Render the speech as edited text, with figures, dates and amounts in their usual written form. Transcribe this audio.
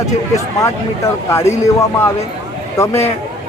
છે એ smart meter કાઢી લેવામાં આવે. તમે.